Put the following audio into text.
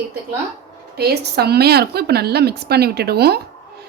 சேர்த்துக்கலாம். டேஸ்ட் செம்மையாக இருக்கும். இப்போ நல்லா மிக்ஸ் பண்ணி விட்டுடுவோம்.